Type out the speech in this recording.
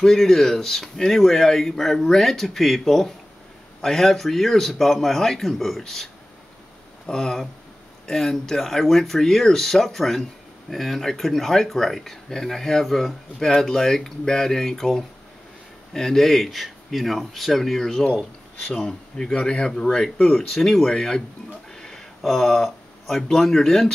Sweet it is. Anyway, I ran to people I had for years about my hiking boots. And I went for years suffering, and I couldn't hike right. And I have a bad leg, bad ankle, and age, you know, 70 years old. So you got to have the right boots. Anyway, I blundered into